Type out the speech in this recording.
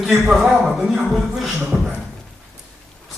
Такі програми, до них буде вирішено питання.